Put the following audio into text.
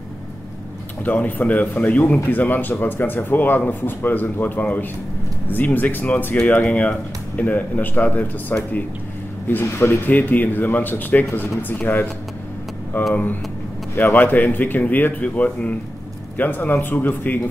Und auch nicht von der Jugend dieser Mannschaft, weil es ganz hervorragende Fußballer sind. Heute waren, glaube ich, 7 96er Jahrgänge in der Startelf. Das zeigt die Riesenqualität, die in dieser Mannschaft steckt, was sich mit Sicherheit weiterentwickeln wird. Wir wollten ganz anderen Zugriff kriegen.